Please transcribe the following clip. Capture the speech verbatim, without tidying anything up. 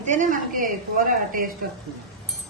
అంతేనే మనకి కూర టేస్ట్ వస్తుంది.